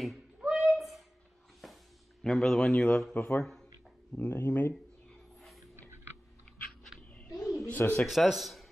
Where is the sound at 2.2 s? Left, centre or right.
Centre.